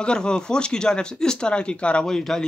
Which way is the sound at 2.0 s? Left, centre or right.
Centre.